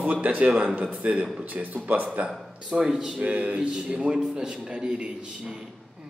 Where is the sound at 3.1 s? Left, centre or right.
Right.